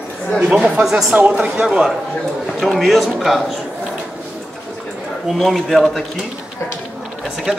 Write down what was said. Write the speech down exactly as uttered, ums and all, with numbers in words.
E vamos fazer essa outra aqui agora, que é o mesmo caso. O nome dela tá aqui. Essa aqui é